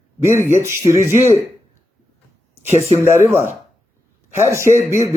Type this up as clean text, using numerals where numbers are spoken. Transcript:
Bir yetiştirici kesimleri var. Her şey bir.